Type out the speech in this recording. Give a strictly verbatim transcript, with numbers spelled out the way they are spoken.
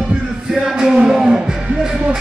Le cerf-volant. Laisse-moi.